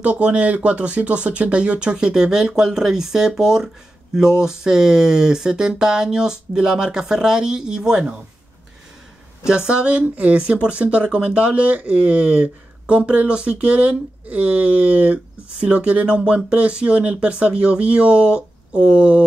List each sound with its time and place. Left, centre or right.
0.0 s speech: right
9.5 s speech: centre